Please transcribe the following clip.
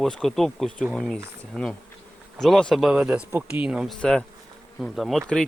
Воскотопку з цього місця. Ну, бджола себе веде спокійно, все. Ну, там, відкриті.